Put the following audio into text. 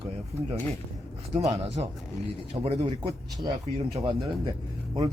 거예요. 품종이 하도 많아서 일일이. 저번에도 우리 꽃 찾아갖고 이름 적어놨는데 오늘.